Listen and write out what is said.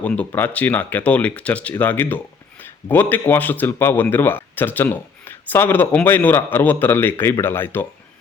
ಒಂದು ಪ್ರಾಚೀನ Catholic church ಇದಾಗಿದ್ದು, ಗೋಥಿಕ್ ವಾಸ್ತುಶಿಲ್ಪ ಹೊಂದಿರುವ ಚರ್ಚನ್ನು 1960ರಲ್ಲಿ ಕೈಬಿಡಲಾಯಿತು.